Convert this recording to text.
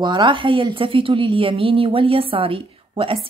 وراح يلتفت لليمين واليسار.